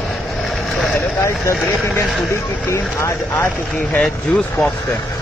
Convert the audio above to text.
तो hello guys, the great Indian foodie की team आज आ चुकी है जूस बॉक्स पे।